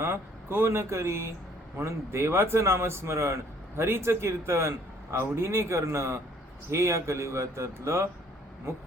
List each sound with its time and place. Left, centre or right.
0.0 s speech: right